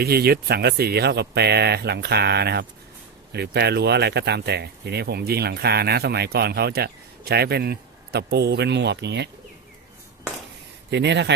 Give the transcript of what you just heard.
วิธียึดสังกะสีเข้ากับแปหลังคานะครับ หรือแปรั้วอะไรก็ตามแต่ ทีนี้ผมยิงหลังคานะ สมัยก่อนเขาจะใช้เป็นตะปูเป็นหมวกอย่างเงี้ย ทีนี้ถ้าใคร